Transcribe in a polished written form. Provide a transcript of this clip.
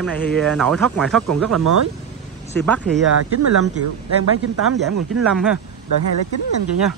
Em này thì nội thất ngoại thất còn rất là mới. Spark thì 95 triệu, đang bán 98 giảm còn 95 ha. Đời 209 nha anh chị nha.